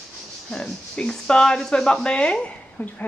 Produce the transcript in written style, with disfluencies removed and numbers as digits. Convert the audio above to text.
A big spider's web up there, which we've had.